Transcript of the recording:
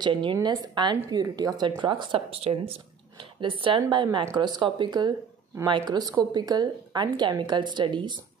Genuineness and purity of the drug substance. It is done by macroscopical, microscopical and chemical studies.